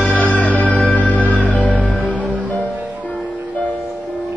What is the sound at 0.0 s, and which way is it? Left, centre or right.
Music, left.